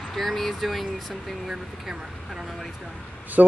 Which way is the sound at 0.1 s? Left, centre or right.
Centre.